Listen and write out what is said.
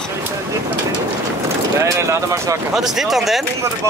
Nee, laat hem maar zakken. Wat is dit dan, Dan?